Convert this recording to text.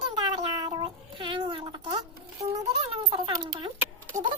എന്താ പറയുക, ഒരു ഹാങ് ചെയ്യാനുള്ളതൊക്കെ. പിന്നെ ഇതിൽ എന്തെങ്കിലും ചെറിയ സാധനങ്ങളാണ്. ഇതിൽ.